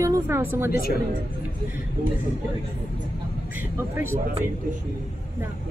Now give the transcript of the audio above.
Eu nu vreau să mă desprind. Oprește puțin. Da.